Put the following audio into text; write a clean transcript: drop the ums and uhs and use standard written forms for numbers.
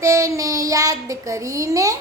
તેને યાદ કરીને.